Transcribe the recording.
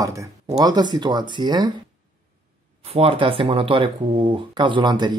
Arde. O altă situație foarte asemănătoare cu cazul anterior.